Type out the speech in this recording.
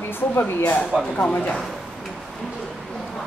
ဒီ four puppy ကတကောင်မကြ။